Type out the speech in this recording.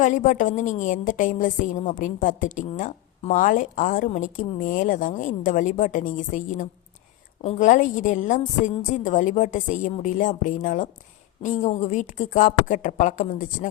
வழிபாட்டை வந்து நீங்கள் எந்த டைமில் செய்யணும் அப்படின்னு பார்த்துட்டிங்கன்னா மாலை 6 மணிக்கு மேலே தாங்க இந்த வழிபாட்டை நீங்கள் செய்யணும். உங்களால் இதெல்லாம் செஞ்சு இந்த வழிபாட்டை செய்ய முடியல அப்படின்னாலும் நீங்கள் உங்கள் வீட்டுக்கு காப்பு கட்டுற பழக்கம் இருந்துச்சுன்னா